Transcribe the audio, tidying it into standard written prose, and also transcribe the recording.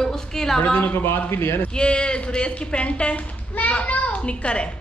उसके अलावा बड़े दिनों के बाद भी लिया ना। ये जुरेज की पैंट है, निक्कर है।